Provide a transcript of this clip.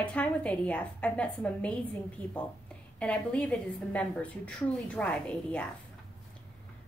My time with ADF, I've met some amazing people, and I believe it is the members who truly drive ADF.